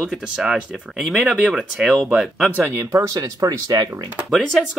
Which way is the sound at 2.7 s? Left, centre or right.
Right.